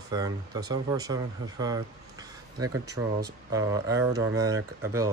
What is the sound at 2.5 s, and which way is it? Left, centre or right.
Speech, right.